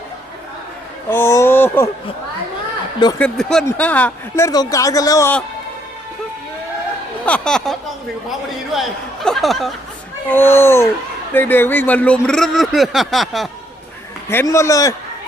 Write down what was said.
โอ้ โดนกันทั่วหน้า เล่นสงกรานต์กันแล้วเหรอ ต้องถือพร้อมพอดีด้วย โอ้ เด็กๆวิ่งมาลุมรึบ เห็นหมดเลย